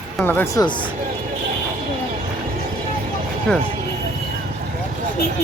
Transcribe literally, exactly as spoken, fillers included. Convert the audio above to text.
দেখছিস? হ্যাঁ।